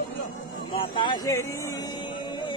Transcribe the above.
माता शेरी।